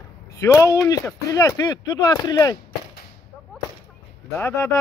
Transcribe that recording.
Все, умничка, стреляй, ты туда стреляй. Да.